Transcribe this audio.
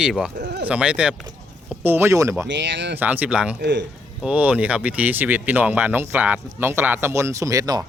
บ่สมัยแต่ ปูมาอยู่เนี่ยบ่ แมน 30หลัง เออ โอ้นี่ครับวิถีชีวิตพี่น้องบ้านน้องตราดน้องตราดตำบลซุ่มเห็ดเนาะ